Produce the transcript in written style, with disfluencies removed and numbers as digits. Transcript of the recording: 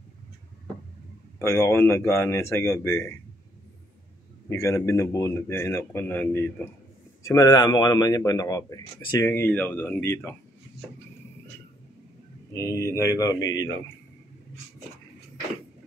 Pag ako nag-ano sa gabi, hindi ka na binubunot niya, inap ko na dito. Kasi malalaman ko naman yung pag naka-off eh. Kasi yung ilaw doon dito. Nakita ko may ilaw.